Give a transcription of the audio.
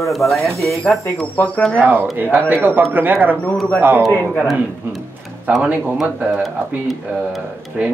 බලන් යද්දි ඒකත් ඒක උපක්‍රමයක්. ඔව්, ඒකත් එක උපක්‍රමයක් අර නුහුරු කට්ටිය ට්‍රේන් කරන්න. සාමාන්‍යයෙන් කොහොමත් අපි ට්‍රේන්.